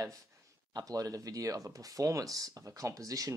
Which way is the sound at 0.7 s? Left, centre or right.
Right.